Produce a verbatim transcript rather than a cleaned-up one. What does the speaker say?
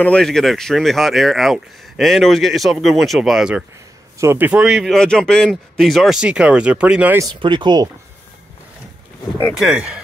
Ventilation, get that extremely hot air out, and always get yourself a good windshield visor. So before we uh, jump in, these are seat covers. They're pretty nice, pretty cool. Okay.